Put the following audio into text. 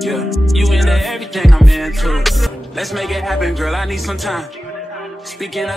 Yeah, you into everything I'm into. Let's make it happen, girl. I need some time. Speaking of.